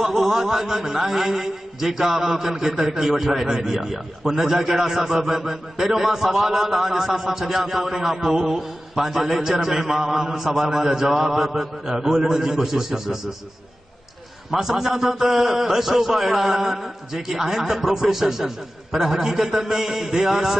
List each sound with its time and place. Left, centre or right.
0.0 s a man's voice: centre
14.5 s a man's voice: centre